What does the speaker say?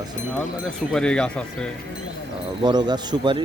আমার মানে সুপারির গাছ আছে। বড় গাছ সুপারি।